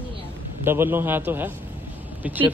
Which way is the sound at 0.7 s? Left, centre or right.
Centre.